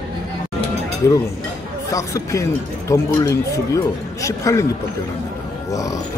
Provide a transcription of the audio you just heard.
여러분, shark's fin dumpling soup이요, 18링깃밖에 안 합니다. 와.